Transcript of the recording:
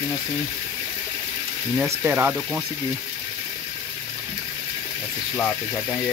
Assim, inesperado, eu consegui essa tilápia. Já ganhei.